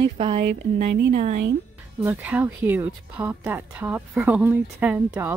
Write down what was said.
$5.99. Look how huge. Pop that top for only $10.